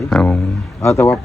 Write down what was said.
อ๋อ แต่ว่า